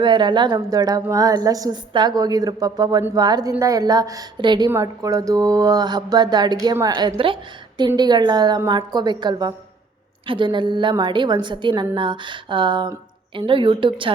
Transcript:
ಇರಲ್ಲ, ನಮ್ಮ ದೊಡ್ಡಮ್ಮ ಎಲ್ಲ ಸುಸ್ತಾಗಿ ಹೋಗಿದ್ರು ಪಾಪ. ಒಂದು ವಾರದಿಂದ ಎಲ್ಲ ರೆಡಿ ಮಾಡ್ಕೊಳ್ಳೋದು, ಹಬ್ಬದ ಅಡುಗೆ ಅಂದರೆ ತಿಂಡಿಗಳನ್ನ ಮಾಡ್ಕೋಬೇಕಲ್ವ, ಅದನ್ನೆಲ್ಲ ಮಾಡಿ ಒಂದು ಸತಿ ನನ್ನ ಏನು ಯೂಟ್ಯೂಬ್.